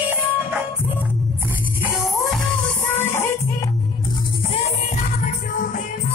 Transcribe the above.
રાત છે, સખીઓનો સાથ છે.